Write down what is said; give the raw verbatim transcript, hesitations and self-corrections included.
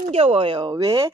힘겨워요. 왜?